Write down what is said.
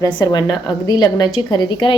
सर्वांना अगदी लग्नाची खरेदी करायची.